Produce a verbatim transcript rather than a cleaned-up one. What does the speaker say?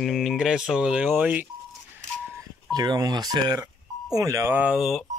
Un ingreso de hoy le vamos a hacer un lavado.